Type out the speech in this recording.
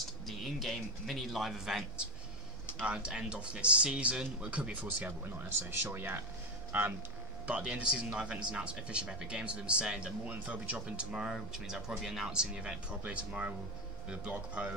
The in-game mini live event to end off this season. Well, it could be full scale, but we're not necessarily sure yet. But the end of season live event is announced officially by Epic Games, with them saying that more info will be dropping tomorrow, which means I'll probably be announcing the event properly tomorrow with a blog post.